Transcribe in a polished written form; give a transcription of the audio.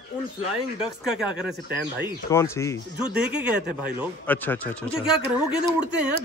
उन flying ducks का क्या करें सिब्तैन भाई? कौन सी? जो दे के गए थे भाई लोग। अच्छा। उनके क्या करें, वो कहते उड़ते हैं।